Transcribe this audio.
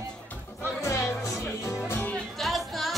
Reći mi da.